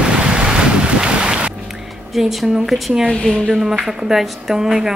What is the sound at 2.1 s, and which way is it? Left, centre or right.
A woman's voice, centre.